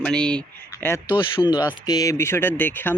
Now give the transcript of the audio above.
মানে এত সুন্দর। আজকে এই বিষয়টা দেখে।